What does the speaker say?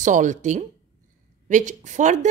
Salting, which further